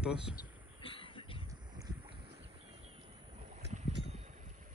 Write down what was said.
Todos.